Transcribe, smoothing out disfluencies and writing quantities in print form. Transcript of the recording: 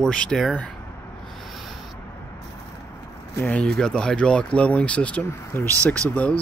Stair. And you've got the hydraulic leveling system. There's 6 of those.